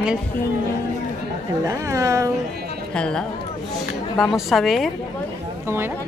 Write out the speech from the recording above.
En el cine. Hello. Hello. Vamos a ver. ¿Cómo era?